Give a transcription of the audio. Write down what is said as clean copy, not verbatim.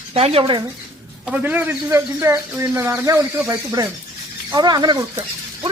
Tank എവിടെയാണ്? അപ്പോൾ ഇതിന്റെ പിന്നെ നിറഞ്ഞാൽ ഒലിക്കുന്ന പൈപ്പ് ഇവിടെയാണ്. അത് അങ്ങനെ കൊടുക്കുക. ഒരു